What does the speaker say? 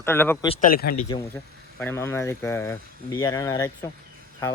લગભગ 45 ખાંડી જેવું છે, પણ એમાં અમે એક બિયારણા રાખીશું. ખાવા.